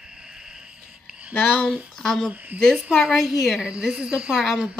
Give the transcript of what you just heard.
Now, this part right here, this is the part I'm